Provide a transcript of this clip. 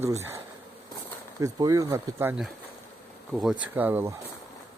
Друзі, відповів на питання, кого цікавило.